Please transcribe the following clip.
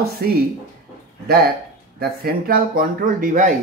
See that the central control device.